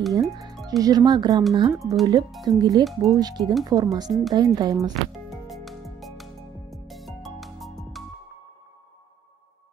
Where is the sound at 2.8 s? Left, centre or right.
Centre.